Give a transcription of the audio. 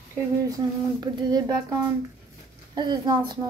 Okay guys, I'm going to put the lid back on. That does not smell.